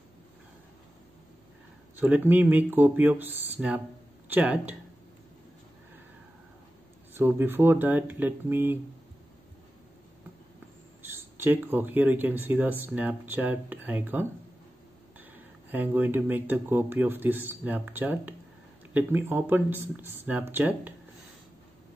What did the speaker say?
So let me make copy of Snapchat. So before that, let me check. Oh, here you can see the Snapchat icon. I am going to make the copy of this Snapchat. Let me open Snapchat.